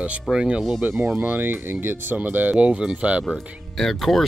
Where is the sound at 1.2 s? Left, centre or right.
Right.